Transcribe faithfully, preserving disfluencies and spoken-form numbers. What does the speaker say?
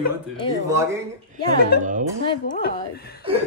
Are you vlogging? Yeah. Hello? It's my vlog.